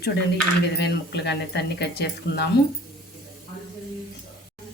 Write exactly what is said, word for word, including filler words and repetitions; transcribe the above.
చూడండి, ఈ విధమైన ముక్కలుగానే అన్ని కట్ చేసుకుందాము.